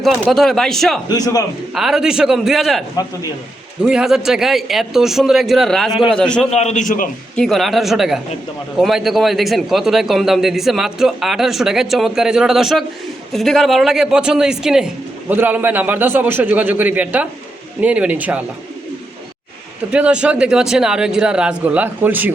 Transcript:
কম কত হবে? 2200? 200 কম। আরো 200 কম, 2000। মাত্র 2000। 2000 টাকায় এত সুন্দর এক জোড়া রাসগোল্লা দর্শক। আরো 200 কম। কি কোন, 1800 টাকা? একদম 1800। কমাইতে কমাইতে দেখছেন কতটাই কম দাম দিয়ে দিছে, মাত্র 1800 টাকায় চমৎকার এই জোড়াটা দর্শক। তো যদি কারো ভালো লাগে, পছন্দ, স্ক্রিনে বদরুল আলম ভাই নাম্বার দাও, অবশ্যই যোগাযোগ করে পেয়ারটা নিয়ে নেবেন ইনশাআল্লাহ। তো প্রিয় দর্শক, দেখতে পাচ্ছেন আরও এক জোড়া রাসগোল্লা কলসি।